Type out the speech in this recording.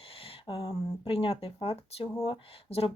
Прийняти факт цього, зробити.